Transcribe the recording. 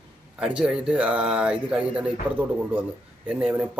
അടിച്ചു കഴിഞ്ഞിട്ട് ഇത് കഴിഞ്ഞിട്ട് എന്നെ ഇപ്പുറത്തോട്ട് കൊണ്ടുവന്നു. എന്നെ ഇവനെ.